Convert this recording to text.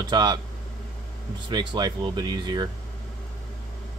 The top. It just makes life a little bit easier.